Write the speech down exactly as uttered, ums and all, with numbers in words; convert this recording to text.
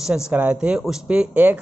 कराए थे उस पर एक।